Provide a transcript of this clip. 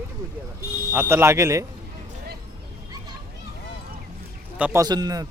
आता लागेल हे. तपासून.